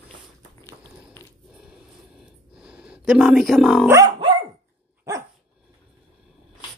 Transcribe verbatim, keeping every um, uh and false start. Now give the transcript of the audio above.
Did mommy come home?